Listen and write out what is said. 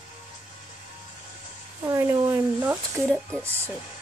I know I'm not good at this, so.